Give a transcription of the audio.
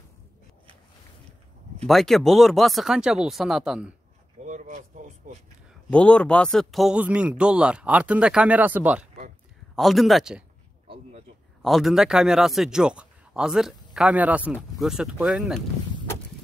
Байке, болор баасы канча бул Сонатанын? Болор баасы 9 болот. Болор баасы 9000 доллар. Артында камерасы бар. Бар. Алдындачы? Алдында жок. Алдында камерасы жок. Азыр камерасын көрсөтүп коеюн мен.